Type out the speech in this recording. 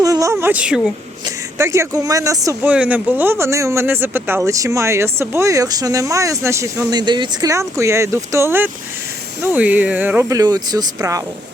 Лила мочу. Так як у мене з собою не було, вони у мене запитали, чи маю я з собою. Якщо не маю, значить, вони дають склянку, я йду в туалет, ну і роблю цю справу.